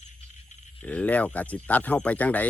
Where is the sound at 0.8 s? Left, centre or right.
Centre.